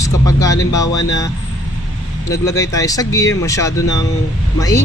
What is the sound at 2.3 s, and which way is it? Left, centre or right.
Speech, centre.